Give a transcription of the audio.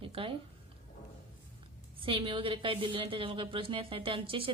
हे काय सेमी वगैरे काय दिले नाही, त्याच्यामुळे काही प्रश्न येत नाही. त्यांचे.